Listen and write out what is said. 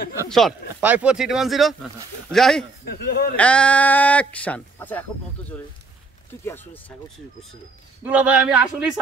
Short 5 4 3 2 1 0 যাই, action. আচ্ছা এখন বলতো জোরে, তুই কি আসলে ছাগল চুরি করছিলি? দুলা ভাই, আমি আসলেই।